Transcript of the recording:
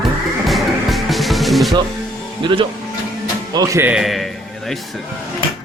여기서 밀어줘. 오케이, nice.